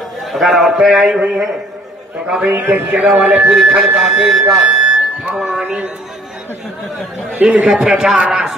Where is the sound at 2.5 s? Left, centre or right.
Right.